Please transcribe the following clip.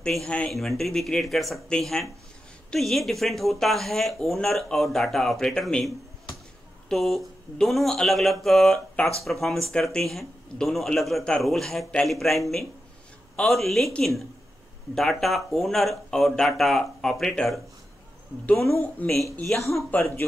हैं, इन्वेंट्री भी क्रिएट कर सकते हैं। तो ये डिफरेंट होता है ओनर और डाटा ऑपरेटर में। तो दोनों अलग अलग टास्क परफॉर्मेंस करते हैं, दोनों अलग अलग का रोल है टैली प्राइम में। और लेकिन डाटा ओनर और डाटा ऑपरेटर दोनों में यहाँ पर जो